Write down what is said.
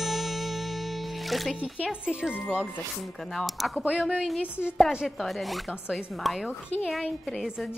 Eu sei que quem assiste os vlogs aqui no canal acompanhou meu início de trajetória ali com a So Smile, que é a empresa de